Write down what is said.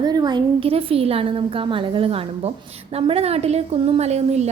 അതൊരു ഭയങ്കര ഫീലാണ് നമുക്ക് ആ മലകൾ കാണുമ്പോൾ. നമ്മുടെ നാട്ടിൽ കുന്നും മലയൊന്നും ഇല്ല.